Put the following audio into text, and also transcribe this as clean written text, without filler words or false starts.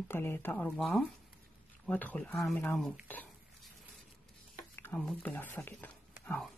3 4، وادخل اعمل عمود بلفة كده اهو.